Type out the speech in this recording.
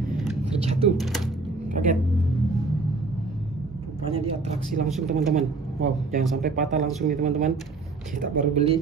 Terjatuh, kaget. Rupanya dia atraksi langsung teman-teman. Wow, jangan sampai patah langsung nih teman-teman. Kita baru beli.